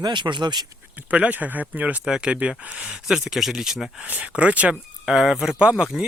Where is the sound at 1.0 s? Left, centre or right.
Right.